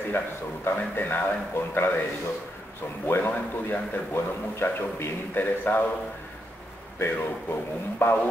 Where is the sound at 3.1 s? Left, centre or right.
Left.